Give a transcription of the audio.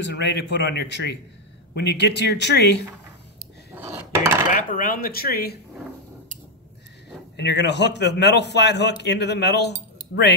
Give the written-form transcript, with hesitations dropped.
And ready to put on your tree. When you get to your tree, you're going to wrap around the tree and you're going to hook the metal flat hook into the metal ring.